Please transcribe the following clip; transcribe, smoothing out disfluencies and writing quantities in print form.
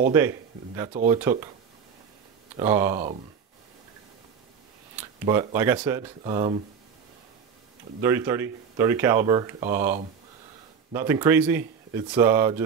All day. That's all it took. But like I said, Dirty 30, 30 caliber. Nothing crazy. It's just.